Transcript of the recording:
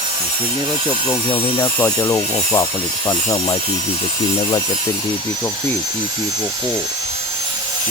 คลิปนี้ก็จบลงเพียงเท่านี้ก่อนจะลงก็ฝากผลิตภัณฑ์เครื่องหมายทีพีสกินไม่ว่าจะเป็นทีพีกาแฟทีพีโกโก้